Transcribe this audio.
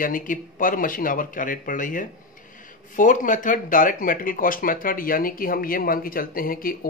यानी कि पर मशीन our क्या रेट पड़ रही है। Fourth method direct material cost method, यानी कि हम ये मान के चलते हैं कि।